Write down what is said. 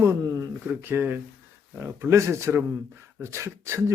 그렇게 블레셋처럼 천지.